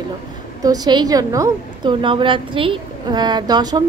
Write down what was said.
তো সেই জন্য তো নবরাত্রি দশম।